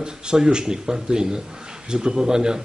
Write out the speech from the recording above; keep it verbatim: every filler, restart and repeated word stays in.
Sojusznik partyjny z ugrupowania.